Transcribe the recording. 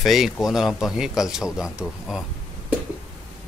Fei inkawhna lampang hi kal chhoh dan tur aw.